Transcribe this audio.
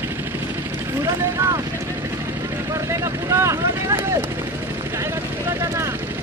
पूरा लेगा, पूरा लेगा, पूरा लेगा, जाएगा तो पूरा जाना।